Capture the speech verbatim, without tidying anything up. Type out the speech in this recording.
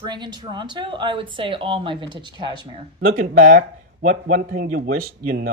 Spring in Toronto, I would say all my vintage cashmere. Looking back, what one thing you wish you know?